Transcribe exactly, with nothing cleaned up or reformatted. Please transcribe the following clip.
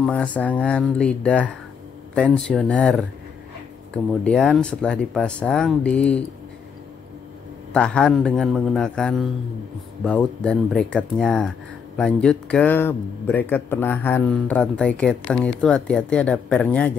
Pemasangan lidah tensioner. Kemudian setelah dipasang, ditahan dengan menggunakan baut dan bracketnya. Lanjut ke bracket penahan rantai keteng itu, hati-hati ada pernya.